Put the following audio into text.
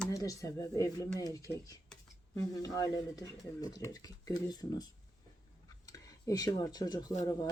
Nedir sebep? Evli mi erkek? Hı, ailelidir, evlidir erkek. Görüyorsunuz. Eşi var, çocukları var.